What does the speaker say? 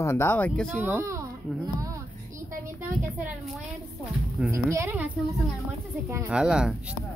Andaba, es que si no. No, y también tengo que hacer almuerzo. Si quieren, hacemos un almuerzo y se quedan aquí. Ala.